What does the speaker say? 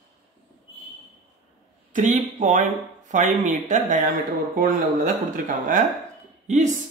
3.5 meter diameter ஒரு கோனில் உள்ளதை கொடுத்துருக்காங்க. Is.